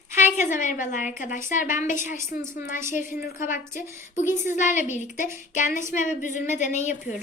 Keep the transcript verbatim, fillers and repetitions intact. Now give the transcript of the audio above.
Herkese merhabalar arkadaşlar. Ben beş H sınıfından Şerife Nur Kabakçı. Bugün sizlerle birlikte genleşme ve büzülme deneyi yapıyoruz.